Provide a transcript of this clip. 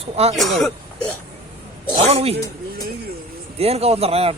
దేనికి అవుతుందా?